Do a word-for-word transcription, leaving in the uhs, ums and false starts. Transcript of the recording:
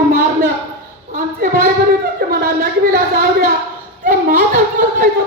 मारलं. आमचे बाई म्हणत होते, मला लघवीला जाऊ द्या, तर माझा चालता.